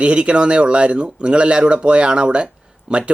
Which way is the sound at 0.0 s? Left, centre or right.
Right.